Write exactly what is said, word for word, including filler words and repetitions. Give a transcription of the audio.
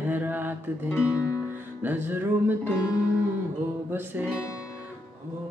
रात दिन, नजरों में तुम हो बसे। हो।